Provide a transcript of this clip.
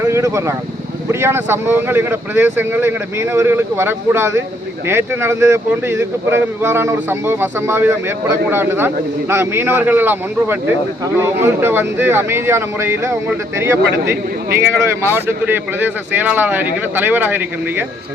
ஈடுபடுறாங்க. இப்படியான சம்பவங்கள் எங்களோட பிரதேசங்கள் எங்களோட மீனவர்களுக்கு வரக்கூடாது. நேற்று நடந்ததை போன்று இதுக்கு பிறகு இவ்வாறான ஒரு சம்பவம் அசம்பாவிதம் ஏற்படக்கூடாதுன்னு தான் நாங்கள் மீனவர்கள் எல்லாம் ஒன்றுபட்டு உங்கள்கிட்ட வந்து அமைதியான முறையில் உங்கள்கிட்ட தெரியப்படுத்தி, நீங்கள் எங்களுடைய மாவட்டத்துடைய பிரதேச செயலாளராக இருக்கிற தலைவராக இருக்கின்றீங்க.